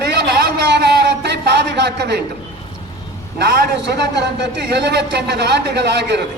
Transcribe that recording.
வாழ்வாதாரத்தை பாதுகாக்க வேண்டும். நாடு சுதந்திரம் பெற்று 79 ஆண்டுகள் ஆகிறது.